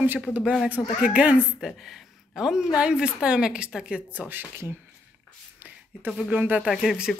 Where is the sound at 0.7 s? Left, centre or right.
Centre.